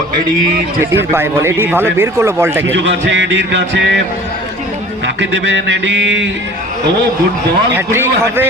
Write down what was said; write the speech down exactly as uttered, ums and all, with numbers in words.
এডি। এডির পায়ে বল, এডি ভালো বের করলো বলটাকে। সুযোগ আছে এডির কাছে, কাকে দেবেন এডি? ও, good ball. Hat-trick হবে।